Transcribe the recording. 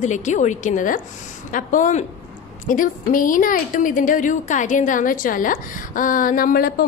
ഇതിലേക്ക് ഒഴിക്കുന്നത്. അപ്പോൾ ഇത് മെയിനായിട്ടും ഇതിന്റെ ഒരു കാര്യം എന്താണെന്ന് വെച്ചാൽ, നമ്മളിപ്പോൾ